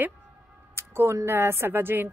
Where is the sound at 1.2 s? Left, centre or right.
Right.